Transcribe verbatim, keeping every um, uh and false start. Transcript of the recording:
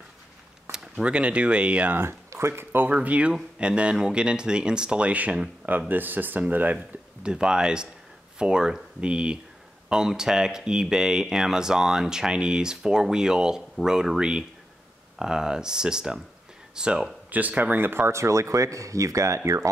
We're gonna do a uh, quick overview and then we'll get into the installation of this system that I've devised for the OMTech, eBay, Amazon, Chinese four-wheel rotary uh, system. So just covering the parts really quick, you've got your